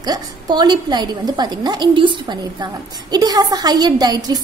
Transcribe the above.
Polyploidy வந்து பார்த்தீங்கன்னா induced பண்ணியிருக்காங்க. It has a higher dietary.